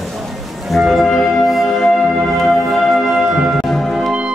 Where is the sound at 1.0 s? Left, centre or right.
Centre.